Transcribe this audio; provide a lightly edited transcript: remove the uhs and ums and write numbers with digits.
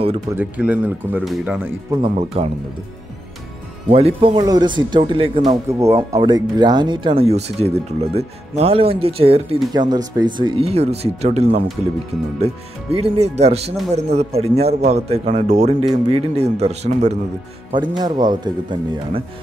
ഒരു പ്രൊജക്റ്റിൽ നിൽക്കുന്ന ഒരു വീടാണ് ഇപ്പോൾ നമ്മൾ കാണുന്നത്. വലിപ്പമുള്ള ഒരു സിറ്റ് ഔട്ടിലേക്ക് നമുക്ക് പോകാം. അവിടെ ഗ്രാനൈറ്റാണ് യൂസ് ചെയ്തിട്ടുള്ളത്. നാലോ അഞ്ചോ ചെയറിട്ടിരിക്കാവുന്ന ഒരു സ്പേസ് ഈ ഒരു സിറ്റ് ഔട്ടിൽ നമുക്ക് ലഭിക്കുന്നുണ്ട്. വീടിന്റെ ദർശനം വരുന്നത് പടിഞ്ഞാറ് ഭാഗത്തേക്കാണ്. ഡോറിന്റെയും വീടിന്റെയും ദർശനം വരുന്നത് പടിഞ്ഞാറ് ഭാഗത്തേക്ക് തന്നെയാണ്.